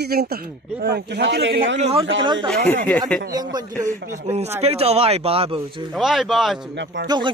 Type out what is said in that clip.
Jeng ta. Kilhon ta, kilhon ta. Spec chu avai ba bo chu. Avai ba chu. Jong.